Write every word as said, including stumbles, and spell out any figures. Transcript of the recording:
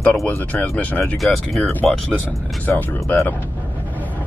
Thought it was the transmission. As you guys can hear it, watch, listen. It sounds real bad.